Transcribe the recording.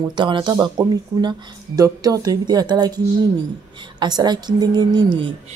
Motard wana, ntango bakomi kuna, docteur toyebi te atalaki nini, asalaki ndenge nini.